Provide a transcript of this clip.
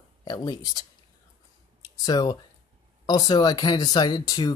at least. So, also, I kind of decided to